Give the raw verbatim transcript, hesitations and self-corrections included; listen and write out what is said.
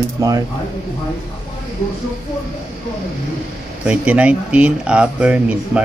Mark. twenty nineteen upper mint mark.